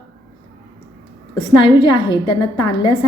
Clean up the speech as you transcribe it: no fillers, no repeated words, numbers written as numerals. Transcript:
स्नायू जे आहेत त्यांना ताणल्यासारखे.